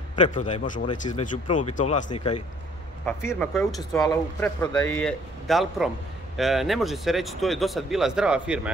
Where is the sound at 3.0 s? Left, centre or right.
Centre.